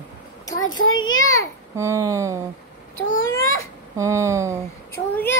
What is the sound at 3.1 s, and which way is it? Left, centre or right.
Speech, left.